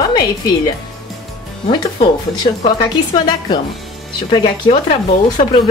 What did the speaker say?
Amei, filha. Muito fofo. Deixa eu colocar aqui em cima da cama. Deixa eu pegar aqui outra bolsa pra eu ver.